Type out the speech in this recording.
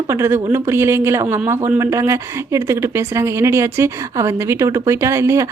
பண்ணுறது ஒன்றும் புரியலைங்கள. அவங்க அம்மா ஃபோன் பண்ணுறாங்க, எடுத்துக்கிட்டு பேசுகிறாங்க. என்னடியாச்சு, அவள் இந்த வீட்டை விட்டு போயிட்டாளா இல்லையா?